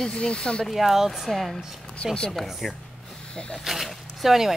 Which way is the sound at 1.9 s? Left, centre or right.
Centre.